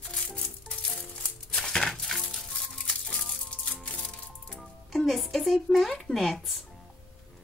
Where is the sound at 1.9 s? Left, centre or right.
Centre.